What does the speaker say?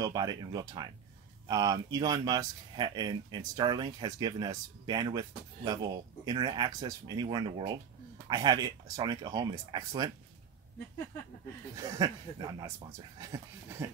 About it in real time. Elon Musk and Starlink has given us bandwidth level internet access from anywhere in the world. I have Starlink at home and it's excellent. No, I'm not a sponsor.